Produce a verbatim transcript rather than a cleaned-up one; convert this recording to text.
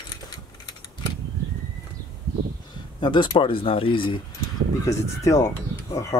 Now this part is not easy because it's still a hard.